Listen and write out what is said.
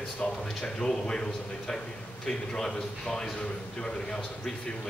Stop and they change all the wheels and they take, clean the driver's visor and do everything else and refuel.